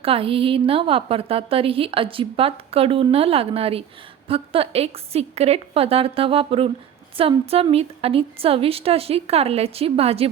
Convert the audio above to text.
काहीही न वापरता तरीही अजिबात कडू न लागणारी, फक्त एक सिक्रेट पदार्थ वापरून चमचमीत आणि चविष्ट अशी कारल्याची भाजी.